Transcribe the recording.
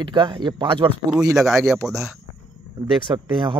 का ये 5 वर्ष पूर्व ही लगाया गया पौधा देख सकते हैं।